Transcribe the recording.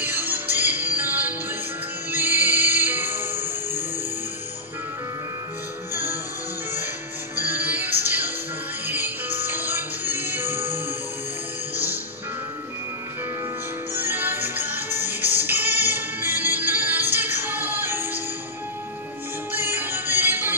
You did not break me. No, I'm still fighting for peace. But I've got thick skin and an elastic heart. But you're bleeding my